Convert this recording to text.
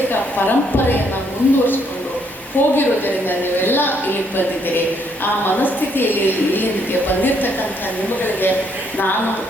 ಪರಂಪರೆಯನ್ನು ಮುಂದುವರಿಸಿಕೊಂಡು ಹೋಗಿರೋದರಿಂದ ನೀವೆಲ್ಲ ಇಲ್ಲಿಗೆ ಬಂದಿದ್ದೀರಿ. ಆ ಮನಸ್ಥಿತಿಯಲ್ಲಿ ಇಲ್ಲಿಗೆ ಬಂದಿರತಕ್ಕಂಥ ನಿಮಗಳಿಗೆ ನಾನು.